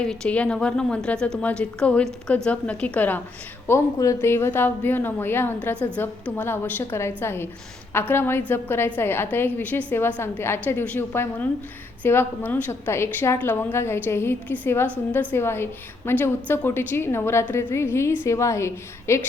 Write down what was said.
विच्चे. या नवार्ण मंत्राचा तुम्हाला जितकं होईल तितकं जप नक्की करा. ओम कुलदेवताभ्यो नमः या मंत्राचा जप तुम्हाला अवश्य करायचा आहे. 11 माळी जप करायचा आहे. आता एक विशेष सेवा सांगते. आजच्या दिवशी उपाय म्हणून सेवा म्हणू शकता. 108 लवंगा घ्यायच्या. ही इतकी सेवा सुंदर सेवा आहे, म्हणजे उच्च कोटीची नवरात्रीतील ही सेवा आहे. एक.